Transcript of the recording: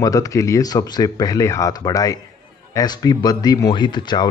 मदद के लिए सबसे पहले हाथ बढ़ाए। एसपी बद्दी मोहित चावला।